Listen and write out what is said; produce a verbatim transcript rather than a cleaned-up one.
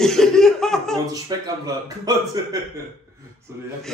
Wo man so Speck anbraten konnte. So eine Jacke.